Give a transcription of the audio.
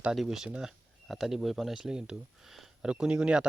আটা দি বৈছোঁ না, আটা দি বৈ পোৱা নাছিলোঁ কিন্তু। আৰু কোনে কোনে আটা।